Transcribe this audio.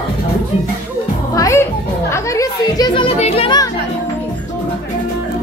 भाई अगर ये सीजीएस वाले देख लेना।